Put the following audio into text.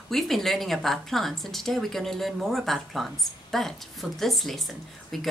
We've been learning about plants, and today we're going to learn more about plants. But for this lesson, we're